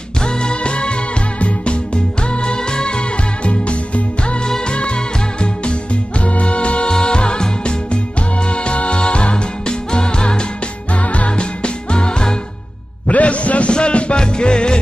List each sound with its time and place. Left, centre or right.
0.2 s music: left
2.2 s music: left
6.2 s music: left
6.9 s music: left
11.0 s music: left
11.3 s music: left
13.1 s music: left